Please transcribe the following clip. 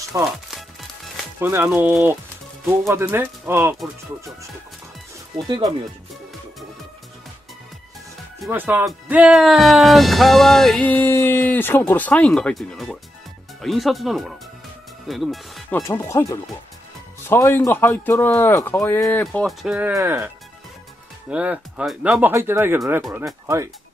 した。これね、動画でね、ああ、これちょっと、じゃあちょっと、お手紙はちょっと、これ、じゃあこれ来ました。でーん、かわいい。しかもこれサインが入ってるんじゃないこれ。あ、印刷なのかなね、でも、まあ、ちゃんと書いてあるよ、ほら。サインが入ってる。かわいい、ポーチ。ね、はい。何も入ってないけどね、これね。はい。